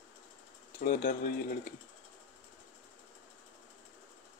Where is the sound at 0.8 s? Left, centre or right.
Left.